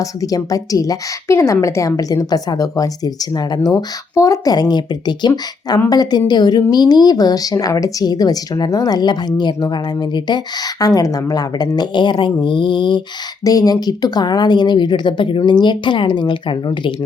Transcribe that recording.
ആസ്വദിക്കാൻ പറ്റിയില്ല. പിന്നെ നമ്മളത്തെ അമ്പലത്തിൽ നിന്ന് പ്രസാദമൊക്കെ വാങ്ങിച്ച് തിരിച്ച് നടന്നു. പുറത്തിറങ്ങിയപ്പോഴത്തേക്കും അമ്പലത്തിന്റെ ഒരു മിനി വേർഷൻ അവിടെ ചെയ്ത് വെച്ചിട്ടുണ്ടായിരുന്നു. നല്ല ഭംഗിയായിരുന്നു കാണാൻ വേണ്ടിയിട്ട്. അങ്ങനെ നമ്മൾ അവിടെ നിന്ന് ഇറങ്ങി. ദേ ഞാൻ കിട്ടു കാണാതെ ഇങ്ങനെ വീഡിയോ എടുത്തപ്പോൾ കിട്ടുകൊണ്ട് ഞെട്ടലാണ് നിങ്ങൾ കണ്ടുകൊണ്ടിരിക്കുന്നത്.